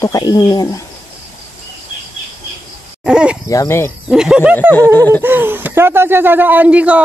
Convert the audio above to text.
Ito kainin. Yummy. Shoutout sa Angie ko.